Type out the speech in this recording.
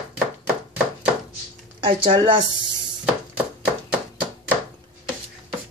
A echar las.